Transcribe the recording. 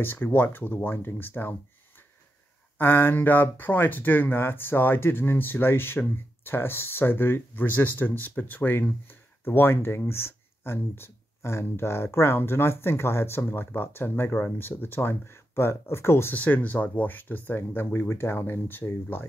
Basically wiped all the windings down. And prior to doing that, I did an insulation test, so the resistance between the windings and ground, and I think I had something like about 10 megohms at the time. But of course, as soon as I'd washed the thing, then we were down into like